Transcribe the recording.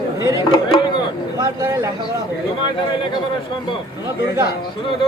Very good. Very good. তোমার দ্বারা লেখাপড়া হবে। তোমার দ্বারা লেখাপড়া সম্ভব। শোনো দুর্গা। শোনো।